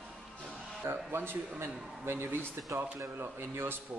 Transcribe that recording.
Once you, I mean, when you reach the top level in your sport.